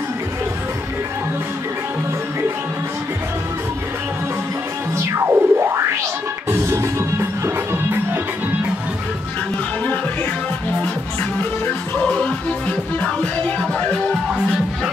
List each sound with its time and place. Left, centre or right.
4.9 s music: right
12.0 s music: centre